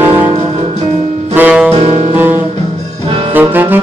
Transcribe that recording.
(no speech)